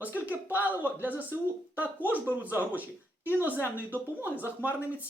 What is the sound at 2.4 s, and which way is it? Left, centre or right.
Speech, right.